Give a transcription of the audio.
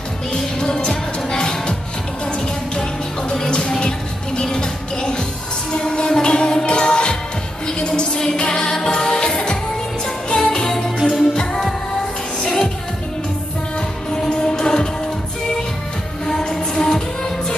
네 목 잡아줘 날 애타지 않게. 오늘이 지나면 비밀은 없게. 혹시나 내 맘 알까 네가 눈치챌까봐. 애써 아닌 척하면 사실 고민했어. 내 눈 똑같이 너 같이 나를지.